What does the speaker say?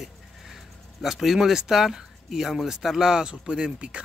Las podéis molestar y al molestarlas os pueden picar.